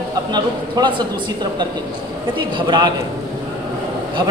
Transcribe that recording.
अपना रुख थोड़ा सा दूसरी तरफ करके कहती घबरा गए।